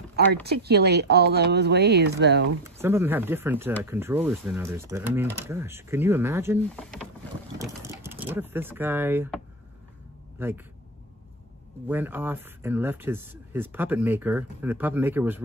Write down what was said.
articulate all those ways, though. Some of them have different controllers than others, but I mean, gosh, can you imagine? What if this guy, like, went off and left his puppet maker, and the puppet maker was